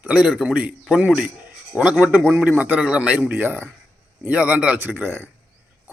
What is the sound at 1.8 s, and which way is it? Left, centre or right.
A man's voice, right.